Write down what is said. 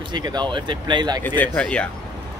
League at all if they play like this. If they play, yeah.